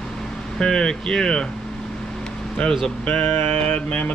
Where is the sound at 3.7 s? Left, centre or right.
Left.